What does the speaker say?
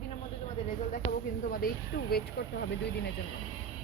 দিনের মধ্যে তোমাদের রেজাল্ট দেখাবো, কিন্তু তোমাদের একটু ওয়েট করতে হবে 2 দিনের জন্য।